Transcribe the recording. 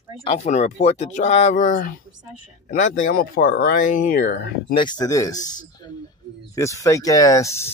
I'm gonna report the driver, and I think I'm gonna park right here next to this fake ass.